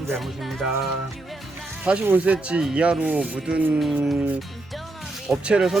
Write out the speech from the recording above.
잘못입니다. 45cm 이하로 묻은 업체를.